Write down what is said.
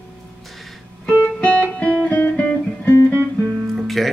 Okay.